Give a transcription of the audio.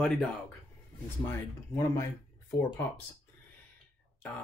Buddy Dog. It's one of my four pups.